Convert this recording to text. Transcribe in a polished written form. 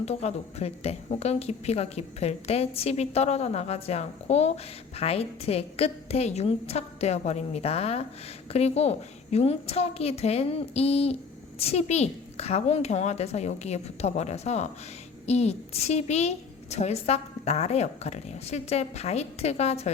강도가 높을 때 혹은 깊이가 깊을 때 칩이 떨어져 나가지 않고 bite의 끝에 융착되어 버립니다. 그리고 융착이 된 이 칩이 가공 경화돼서 여기에 붙어버려서 이 칩이 절삭 날의 역할을 해요. 실제 bite가